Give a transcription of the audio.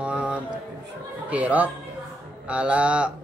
Kirok ala.